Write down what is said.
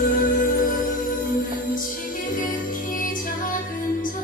난 지극히 작은 자.